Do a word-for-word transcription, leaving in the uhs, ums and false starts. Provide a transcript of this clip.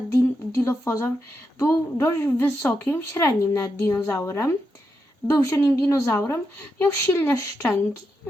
Dilofozaur był dość wysokim, średnim nawet dinozaurem. Był średnim dinozaurem, miał silne szczęki.